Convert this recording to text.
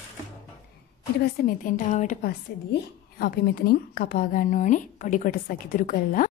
ඊට පස්සේ මෙතෙන්ට ආවට පස්සේදී අපි මෙතනින් කපා ගන්න ඕනේ පොඩි කොටසක් ඉතුරු කරලා.